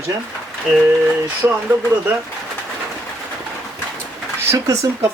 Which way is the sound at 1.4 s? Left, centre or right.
Right.